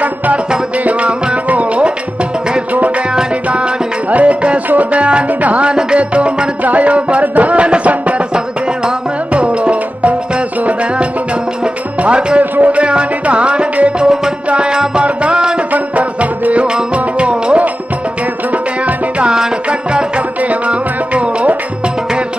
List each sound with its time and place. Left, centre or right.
0.8 s music: right
4.1 s music: right
12.0 s music: right
12.5 s music: right
12.8 s music: right
15.7 s music: right
18.9 s music: right